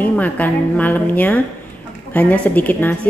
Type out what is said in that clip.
Makan malamnya hanya sedikit nasi.